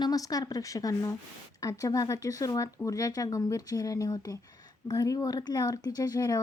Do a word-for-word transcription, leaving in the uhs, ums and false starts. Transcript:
नमस्कार प्रेक्षकांनो, आजच्या भागाची सुरुवात ऊर्जाच्या गंभीर चेहऱ्याने होते. घरी परतल्यावर तिच्या चेहऱ्यावर.